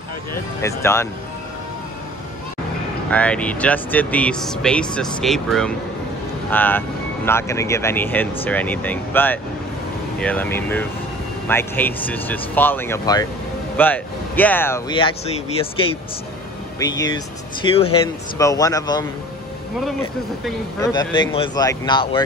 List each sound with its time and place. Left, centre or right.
0.3 s speech: centre
3.1 s speech: centre
16.8 s speech: centre
20.4 s speech: centre